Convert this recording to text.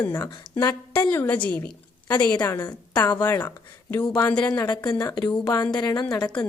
നട്ടെല്ലുള്ള ജീവി അതേതാണ്? തവള. രൂപാന്തരണം നടക്കുന്ന.